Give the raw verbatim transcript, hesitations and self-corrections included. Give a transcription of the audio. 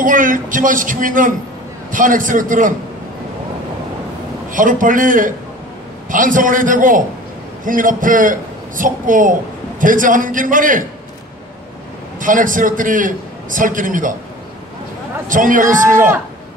을 기만시키고 있는 탄핵 세력들은 하루빨리 반성을 해야 되고 국민 앞에 섰고 대제하는 길만이 탄핵 세력들이 살 길입니다. 정리하겠습니다.